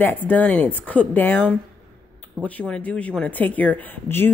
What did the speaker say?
That's done and it's cooked down. What you want to do is you want to take your jus.